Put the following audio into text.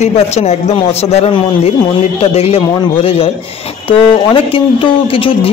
দেখতেই পাচ্ছেন একদম অসাধারণ মন্দির। মন্দিরটা দেখলে মন ভরে যায়। তো অনেক কিন্তু কিছু।